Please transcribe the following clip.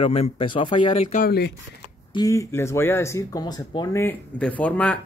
Pero me empezó a fallar el cable y les voy a decir cómo se pone de forma